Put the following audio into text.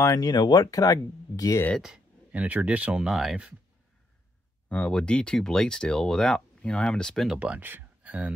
You know, what could I get in a traditional knife with D2 blade steel without, you know, having to spend a bunch? And